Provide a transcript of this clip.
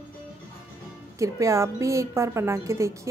कृपया आप भी एक बार बना के देखिए।